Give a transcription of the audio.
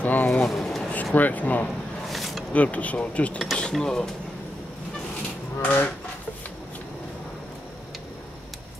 I don't want to scratch my lifter, so just a snub. Alright.